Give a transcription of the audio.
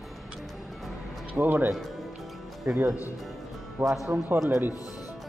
କୋଉ ପଟେ ସିଢ଼ି ଅଛି। Washroom for ladies.